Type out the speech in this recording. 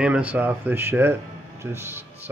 Famous off this shit. Just.